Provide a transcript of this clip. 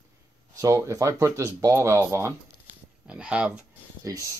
So if I put this ball valve on and have a